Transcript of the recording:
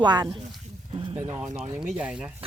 หวาน แต่หนอยังไม่ใหญ่นะ